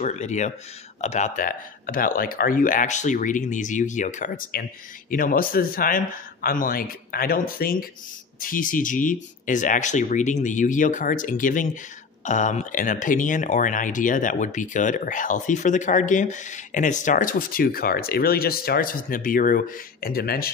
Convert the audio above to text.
Short video about that, about like, are you actually reading these Yu-Gi-Oh cards? And, you know, most of the time I'm like, I don't think TCG is actually reading the Yu-Gi-Oh cards and giving an opinion or an idea that would be good or healthy for the card game. And it starts with two cards. It really just starts with Nibiru and Dimension.